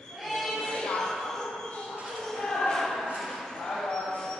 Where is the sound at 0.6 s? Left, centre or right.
Centre.